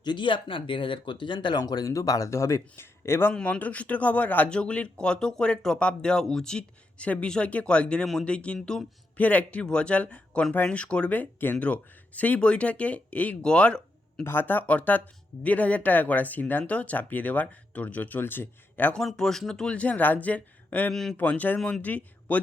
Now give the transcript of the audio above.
যদি আপনার 1500 করতে চান তাহলে অঙ্কটা কিন্তু বাড়াতে হবে। এবং মন্ত্রক সূত্রে খবর, রাজ্যগুলির কত করে টপ আপ দেওয়া উচিত সে বিষয়কে কয়েকদিনের মধ্যেই কিন্তু ফের একটি ভার্চুয়াল কনফারেন্স করবে কেন্দ্র। সেই বৈঠকে এই গড় ভাতা অর্থাৎ 1500 টাকা করার সিদ্ধান্ত চাপিয়ে দেওয়ার তোড়জোড় চলছে। এখন প্রশ্ন তুলছেন রাজ্যের পঞ্চায়েত মন্ত্রী।